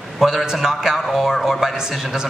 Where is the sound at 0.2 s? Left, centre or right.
Centre.